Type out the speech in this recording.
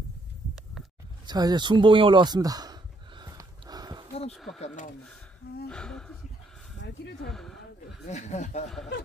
자, 이제 중봉에 올라왔습니다. 사람씩밖에 안 나왔네. 말길을 잘 모르는데.